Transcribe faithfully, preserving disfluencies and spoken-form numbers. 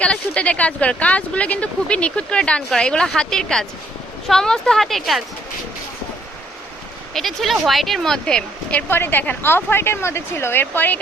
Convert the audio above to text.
Colour সুতা দিয়ে কাজ করা। কাজগুলো কিন্তু খুবই নিখুঁত করে ডান করা। এগুলো হাতের কাজ, সমস্ত হাতের কাজ। এটা ছিল হোয়াইটের মধ্যে। এরপরে দেখেন, অফ হোয়াইটের মধ্যে ছিল। এরপরে।